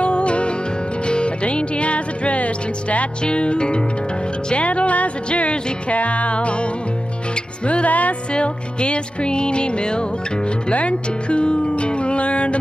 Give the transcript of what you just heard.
Dainty as a Dresden statue, gentle as a Jersey cow, smooth as silk, gives creamy milk. Learn to coo, learn to